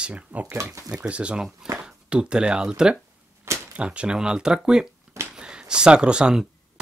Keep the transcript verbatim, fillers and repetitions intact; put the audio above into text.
Ok, e queste sono tutte le altre. Ah, ce n'è un'altra qui. Sacrosanto.